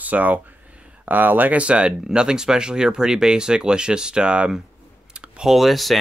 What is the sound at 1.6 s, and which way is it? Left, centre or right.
Speech, right.